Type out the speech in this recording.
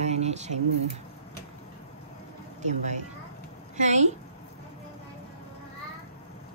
เนี่ยใช้มือ เตรียมไว้ ให้